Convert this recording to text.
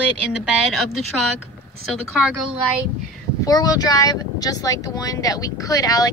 In the bed of the truck, still the cargo light, four-wheel drive, just like the one that we could allocate.